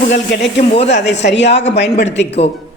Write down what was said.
கிடைக்கும் போது அதை சரியாக பயன்படுத்திக்கோ.